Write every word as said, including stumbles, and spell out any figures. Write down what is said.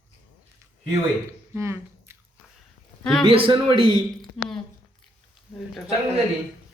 ही वय. हम्म. ही बेसन वडी. हम्म. चांगली झाली.